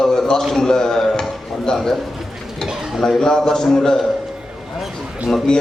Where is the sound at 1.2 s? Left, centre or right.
Centre.